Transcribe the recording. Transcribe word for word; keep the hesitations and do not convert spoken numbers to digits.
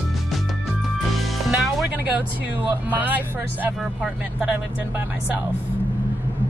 Now we're gonna go to my first ever apartment that I lived in by myself.